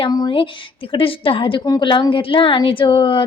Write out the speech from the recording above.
त्यामुळे तिकडे सुद्धा हळदी कुंकू लावून घेतलं आणि जो.